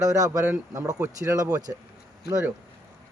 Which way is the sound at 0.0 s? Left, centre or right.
Right.